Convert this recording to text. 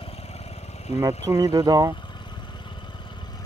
Il m'a tout mis dedans.